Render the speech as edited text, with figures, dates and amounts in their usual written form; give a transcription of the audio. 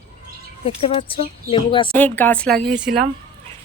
দেখতে পাচ্ছ লেবু গাছ, অনেক গাছ লাগিয়েছিলাম।